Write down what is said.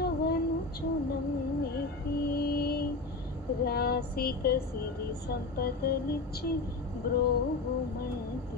వనుచు నమ్మితి రాసిక సిరి సంపదలిచ్చి బ్రోవుమంటి.